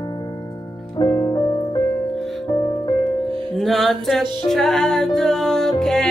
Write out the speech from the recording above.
Not a shadow.